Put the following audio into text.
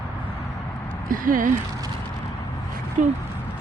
হ্যাঁ, একটু।